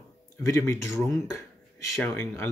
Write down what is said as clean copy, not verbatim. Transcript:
A video of me drunk, shouting, I